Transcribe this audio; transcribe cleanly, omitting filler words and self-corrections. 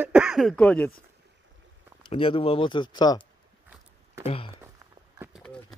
Koniec. Nie duma mocy z psa.